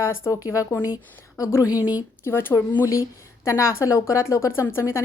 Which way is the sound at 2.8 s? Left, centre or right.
Left.